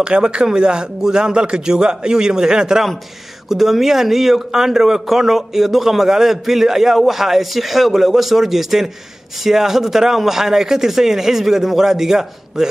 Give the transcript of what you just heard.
Qeybo ka mid ah guud ahaan dalka jooga, ayuu yiri madaxweyne Trump. Gudoomiyaha New York Andrew Cuomo iyo duqa magaalada Philly ayaa waxa ay si xoog leh uga soo horjeesteen siyaasadda Trump, waxaana ay ka tirsan yihiin xisbiga Dimuqraadiga.